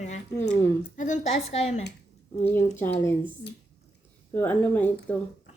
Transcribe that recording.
Atong taas kayo, ma. Yung challenge. Pero ano man ito?